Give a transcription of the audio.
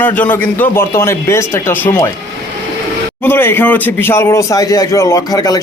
জন্য কিন্তু বর্তমানে বেস্ট একটা সময়। বন্ধুরা, এখানে হচ্ছে বিশাল বড় সাইজে একজোড়া লক্ষার কালেকশন।